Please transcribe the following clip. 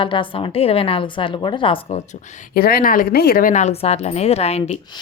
రాస్తామంటే 24 సార్లు కూడా రాసుకోవచ్చు. 24నే 24 సార్లు అనేది రాయండి.